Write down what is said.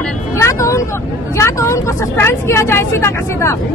या तो उनको सस्पेंड किया जाए सीधा का सीधा।